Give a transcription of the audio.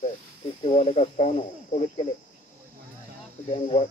तीसरी बॉल का सोनू सुमित के लिए।